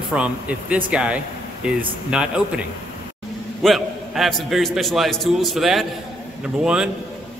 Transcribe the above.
From if this guy is not opening? Well, I have some very specialized tools for that. Number one,